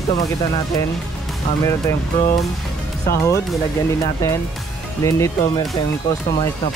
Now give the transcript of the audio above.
Ito makita natin, meron tayong chrome sa hood, nilagyan din natin. Then dito meron tayong customized na.